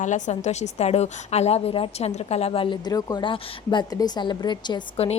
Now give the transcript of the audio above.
చాలా సంతోషిస్తాడు. అలా విరాట్ చంద్రకళ వాళ్ళిద్దరూ కూడా బర్త్డే సెలబ్రేట్ చేసుకొని.